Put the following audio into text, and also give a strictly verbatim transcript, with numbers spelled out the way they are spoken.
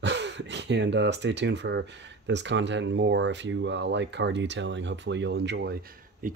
And uh, stay tuned for this content and more. If you uh, like car detailing, hopefully you'll enjoy the